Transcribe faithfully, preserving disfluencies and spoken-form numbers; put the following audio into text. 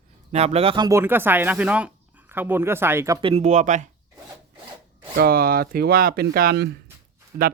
นะครับ แล้วก็ข้างบนก็ใส่นะพี่น้อง ข้างบนก็ใส่กับเป็นบัวไป ก็ถือว่าเป็นการ ดัด